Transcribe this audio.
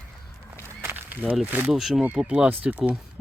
Далі продовжуємо по пластику.